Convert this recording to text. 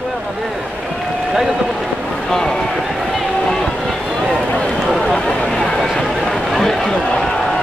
富山で大学はこっち。ああ。昨日も。